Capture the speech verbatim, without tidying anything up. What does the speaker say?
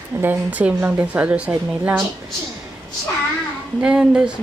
And then, same lang din sa other side, may lamp. And then, this.